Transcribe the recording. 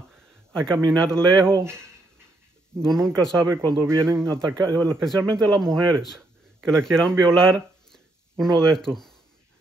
A caminar lejos. Uno nunca sabe cuando vienen a atacar, especialmente las mujeres que la quieran violar, uno de estos.